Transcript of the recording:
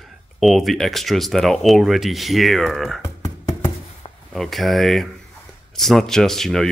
All the extras that are already here. Okay. It's not just, you know,